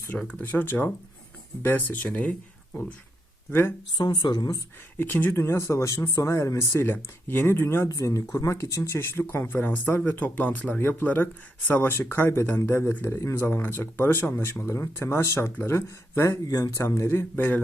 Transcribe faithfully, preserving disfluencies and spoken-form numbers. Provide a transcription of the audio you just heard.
Arkadaşlar. Cevap B seçeneği olur. Ve son sorumuz, İkinci Dünya Savaşı'nın sona ermesiyle yeni dünya düzenini kurmak için çeşitli konferanslar ve toplantılar yapılarak savaşı kaybeden devletlere imzalanacak barış anlaşmalarının temel şartları ve yöntemleri belirlenmiştir.